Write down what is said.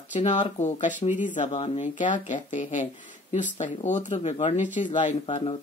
चिनार को कश्मीरी ज़बान में क्या कहते हैं? युस तह ओतर मे गोडनिची लाइन परनो।